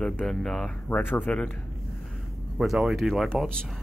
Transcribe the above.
Have been retrofitted with LED light bulbs.